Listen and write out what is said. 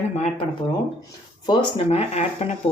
நம்ம ஆட் பண்ண போகிறோம். ஃபர்ஸ்ட் நம்ம ஆட் பண்ண.